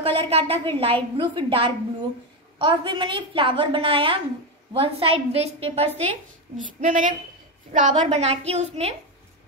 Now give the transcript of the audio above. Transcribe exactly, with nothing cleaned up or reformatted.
Colour काटा, फिर light blue, फिर डार्क ब्लू, और फिर मैंने फ्लावर बनाया one side waste paper से, जिसमें मैंने फ्लावर बना के उसमें।